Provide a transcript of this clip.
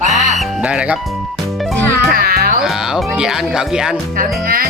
ได้เลยครับ สีขาว ขาวกี่อันขาวกี่อัน ขาวหนึ่งอัน